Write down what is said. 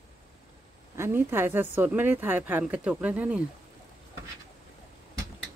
อันนี้ถ่ายสดๆไม่ได้ถ่ายผ่านกระจกเลยนะเนี่ย